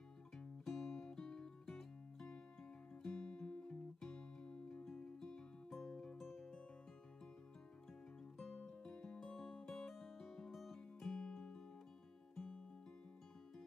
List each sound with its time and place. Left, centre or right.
0.7 s music: centre
6.2 s music: centre
8.4 s music: centre
8.6 s music: centre